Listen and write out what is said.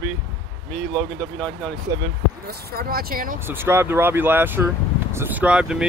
Me, Logan W1997. You know, subscribe to my channel. Subscribe to Robbie Lasher. Subscribe to me.